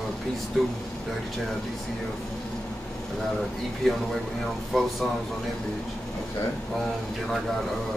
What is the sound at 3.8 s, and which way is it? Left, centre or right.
Speech, centre.